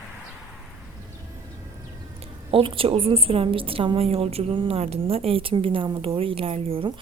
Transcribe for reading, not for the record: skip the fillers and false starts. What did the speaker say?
Oldukça uzun süren bir tramvay yolculuğunun ardından eğitim binama doğru ilerliyorum.